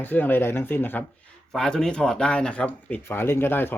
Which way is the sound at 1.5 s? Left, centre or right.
Centre.